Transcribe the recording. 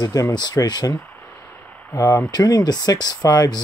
A demonstration. Tuning to 650.